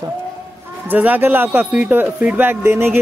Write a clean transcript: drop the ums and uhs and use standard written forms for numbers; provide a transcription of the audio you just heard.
जज़ाकल्लाह आपका फीडबैक देने के।